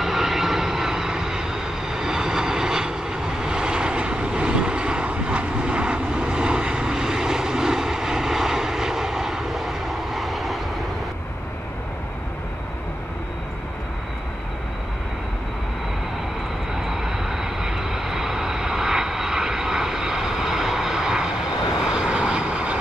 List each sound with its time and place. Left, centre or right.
0.0 s vehicle: centre
16.8 s vehicle: centre